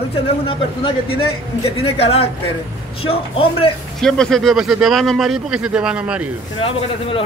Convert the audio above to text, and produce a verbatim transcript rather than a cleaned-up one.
Marucha no es una persona que tiene, que tiene carácter. Yo, hombre. Siempre se te, se te van los maridos, ¿por qué se te van los maridos? Se me van porque se me los